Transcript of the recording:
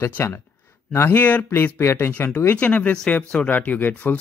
the channel. Now here, please pay attention to each and every step so that you get full